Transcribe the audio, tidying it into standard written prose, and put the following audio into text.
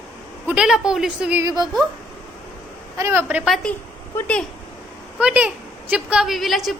कुठे लपवलीस तू विवी बघू? अरे बापरे, पाती कुठे कुठे? चिपका विवीला, चिपका.